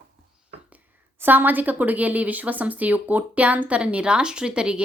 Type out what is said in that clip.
ಸಾಮಾಜಿಕ ಕೊಡುಗೆಯಲ್ಲಿ ವಿಶ್ವಸಂಸ್ಥೆಯು ಕೋಟ್ಯಾಂತರ ನಿರಾಶ್ರಿತರಿಗೆ.